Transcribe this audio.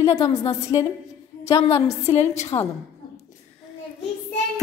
Biladamızdan silelim. Camlarımızı silelim, çıkalım.